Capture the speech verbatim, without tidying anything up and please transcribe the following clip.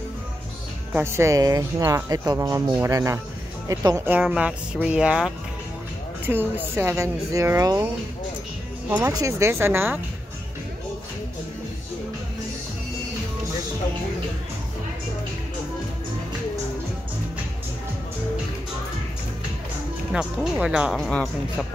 Kasi nga, ito mga mura na. Itong Air Max React two seven zero. How much is this, anak? Naku, wala ang aking sapatos.